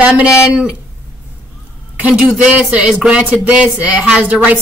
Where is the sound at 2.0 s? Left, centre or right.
Centre.